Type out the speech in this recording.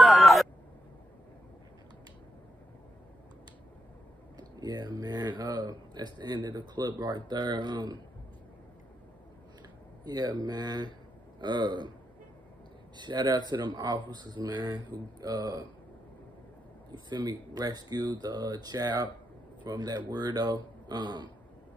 Yeah, man. That's the end of the clip right there. Yeah, man. Shout out to them officers, man, who, you feel me, rescued the child from that weirdo.